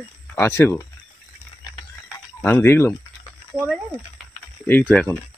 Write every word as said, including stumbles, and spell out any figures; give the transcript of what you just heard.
আছে গো, আমি দেখলাম। কবে? এই তো এখন।